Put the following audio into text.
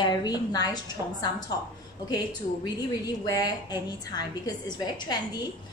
Very nice cheongsam top, okay, to really, really wear anytime because it's very trendy.